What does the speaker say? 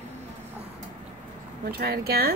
Want to try it again?